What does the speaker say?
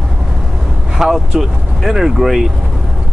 How to integrate.